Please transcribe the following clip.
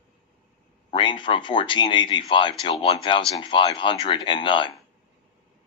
Reigned from 1485 till 1509.